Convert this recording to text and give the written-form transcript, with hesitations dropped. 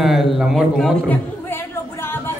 El amor con otro.